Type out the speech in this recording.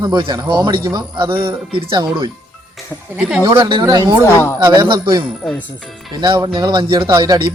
സംഭവിച്ചാണ്. Home അടിക്കുമ്പോൾ അത് തിരിച്ചങ്ങോട്ട് പോയി, ഇങ്ങോട്ട് വരണ്ടെങ്കിൽ അങ്ങോട്ട് പോയി, വേറെ സ്ഥലത്ത് പോയി നിന്നു. പിന്നെ ഞങ്ങൾ വഞ്ചിയെടുത്ത് അതിന്റെ അടിയിൽ.